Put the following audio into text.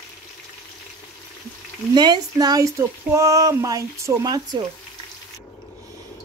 Next now is to pour my tomato.